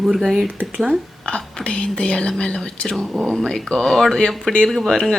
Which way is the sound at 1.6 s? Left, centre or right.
Left.